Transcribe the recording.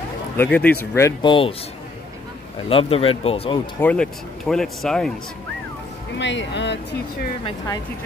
Look at these Red Bulls. I love the Red Bulls. Oh, toilet signs. My Thai teacher.